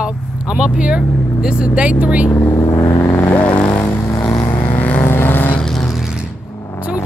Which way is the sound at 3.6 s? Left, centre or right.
Left.